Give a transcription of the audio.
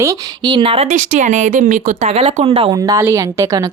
ఈ నరదిష్టి అనేది మీకు తగలకుండా ఉండాలి అంటే కనుక.